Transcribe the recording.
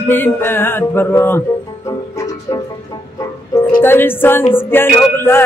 ما برا. حتى l'essence قالوا غلا.